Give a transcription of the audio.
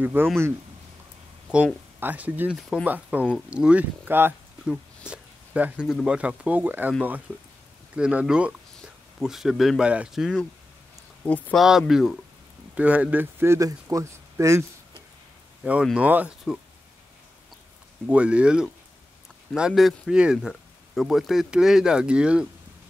E vamos com a seguinte formação: Luiz Castro, técnico do Botafogo, é nosso treinador, por ser bem baratinho. O Fábio, pela defesa consistente, é o nosso goleiro. Na defesa, eu botei três zagueiros.